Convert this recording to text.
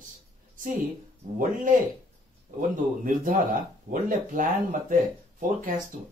C, ಒಳ್ಳೆ ಒಂದು ನಿರ್ಧಾರ, ಒಳ್ಳೆ ಪ್ಲಾನ್ ಮತ್ತೆ ಫೋರ್ಕಾಸ್ಟ್.